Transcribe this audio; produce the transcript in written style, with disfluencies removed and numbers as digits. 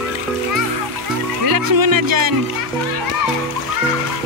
Relax muna dyan.